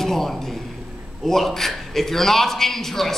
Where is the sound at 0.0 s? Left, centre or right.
Centre.